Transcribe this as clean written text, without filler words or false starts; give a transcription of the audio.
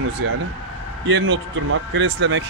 Yani. Yerine oturtturmak, greslemek.